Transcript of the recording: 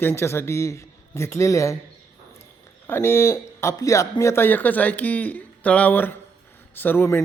त्यांच्यासाठी घेतलेले आहे. आणि आपली आत्मीयता एकच आहे की तळावर सर्व.